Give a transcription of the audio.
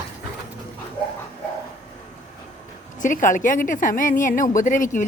ഇച്ചിരി കളിക്കാൻ കിട്ടിയ സമയം നീ എന്നെ ഉപദ്രവിക്കൂല.